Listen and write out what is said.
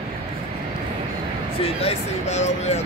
See, the nice thing about over there.